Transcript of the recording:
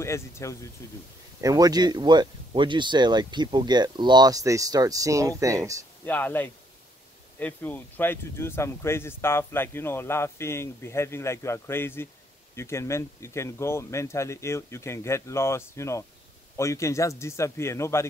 As he tells you to do. And what'd you say? Like people get lost, they start seeing things. Yeah, like if you try to do some crazy stuff, like, you know, laughing, behaving like you are crazy, you can go mentally ill, you can get lost, you know, or you can just disappear. Nobody.